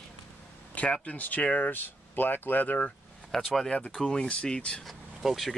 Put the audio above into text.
Captain's chairs, black leather. That's why they have the cooling seats. Folks are